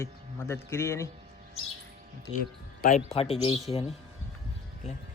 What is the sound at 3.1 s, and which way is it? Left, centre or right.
Speech, left.